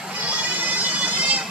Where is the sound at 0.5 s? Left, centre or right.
Right.